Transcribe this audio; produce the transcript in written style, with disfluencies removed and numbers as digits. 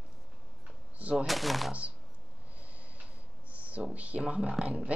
So, hätten wir das. So, hier machen wir einen weg.